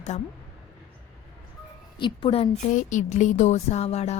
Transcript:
ఇప్పుడంటే ఇడ్లీ, దోశ, వడ.